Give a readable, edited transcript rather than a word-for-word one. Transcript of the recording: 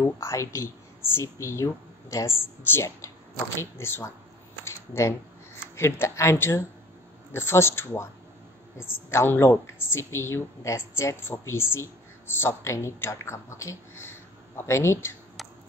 UID CPU-Z. Okay, this one. Then hit the enter. The first one is download CPU-Z for PC softonic.com. Okay, open it.